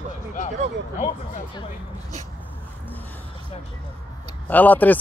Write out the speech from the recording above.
Te rog eu frumos. Ăla trebuie.